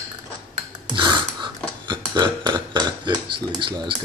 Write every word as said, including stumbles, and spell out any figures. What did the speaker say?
This looks like it's